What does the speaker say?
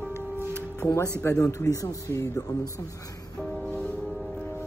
Pour moi, c'est pas dans tous les sens, c'est en mon sens.